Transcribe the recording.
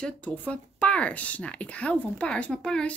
Toffe paars. Nou, ik hou van paars, maar paars.